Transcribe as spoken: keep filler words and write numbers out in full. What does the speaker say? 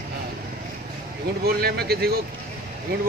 हाँ, झूठ बोलने में किसी को झूठ।